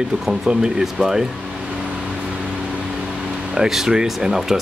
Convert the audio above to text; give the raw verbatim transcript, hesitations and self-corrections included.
To confirm it is by X-rays and ultrasound.